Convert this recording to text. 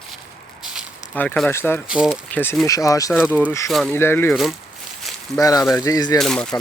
Arkadaşlar, o kesilmiş ağaçlara doğru şu an ilerliyorum. Beraberce izleyelim bakalım.